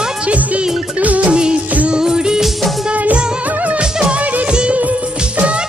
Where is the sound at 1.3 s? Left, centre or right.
Right.